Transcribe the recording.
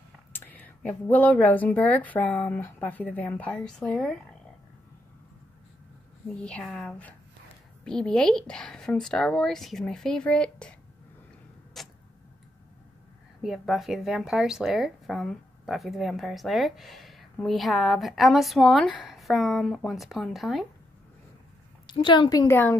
We have Willow Rosenberg from Buffy the Vampire Slayer. We have BB-8 from Star Wars. He's my favorite. We have Buffy the Vampire Slayer from Buffy the Vampire Slayer. We have Emma Swan from Once Upon a Time. Jumping down